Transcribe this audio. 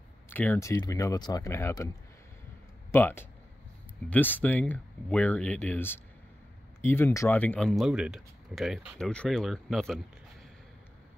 Guaranteed, we know that's not going to happen. But this thing, where it is even driving unloaded, okay, no trailer, nothing.